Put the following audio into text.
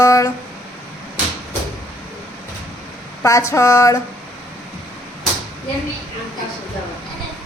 પાછળ.